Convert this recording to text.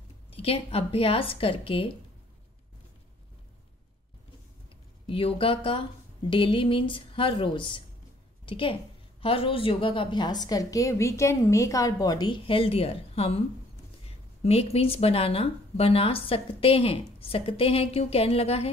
ठीक है, अभ्यास करके योगा का, डेली मीन्स हर रोज, ठीक है, हर रोज योगा का अभ्यास करके we can make our body healthier. हम मेक मीन्स बनाना, बना सकते हैं, सकते हैं क्यों कैन लगा है।